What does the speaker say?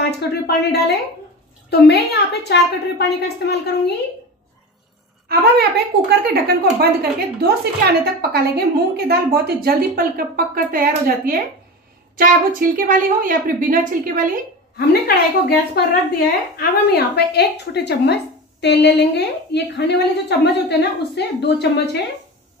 5 कटोरी पानी डालें। तो मैं यहाँ पे 4 कटोरी पानी का इस्तेमाल करूंगी। अब हम यहाँ पे कुकर के ढक्कन को बंद करके 2 सीटी आने तक पका लेंगे। मूंग की दाल बहुत ही जल्दी पक कर तैयार हो जाती है, चाहे वो छिलके वाली हो या फिर बिना छिलके वाली। हमने कढ़ाई को गैस पर रख दिया है। अब हम यहाँ पे 1 छोटे चम्मच तेल ले लेंगे। ये खाने वाले जो चम्मच होते हैं ना, उससे 2 चम्मच है।